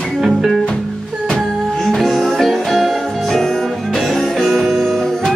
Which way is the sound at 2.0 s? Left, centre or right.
Centre.